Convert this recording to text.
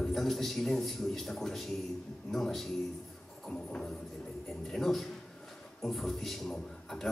Aproveitando este silencio e esta cousa así, non así como de entre nós, un fortísimo aplauso.